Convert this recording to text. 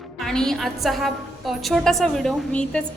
आणि आजचा हा छोटासा व्हिडिओ मी इथेच.